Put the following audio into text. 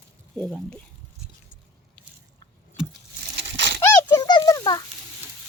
ఇదిగోండి. చిలకల దుంప.